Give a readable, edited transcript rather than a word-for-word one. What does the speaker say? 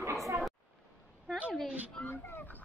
Hi, baby.